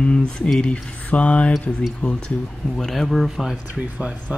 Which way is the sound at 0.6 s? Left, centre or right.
Left.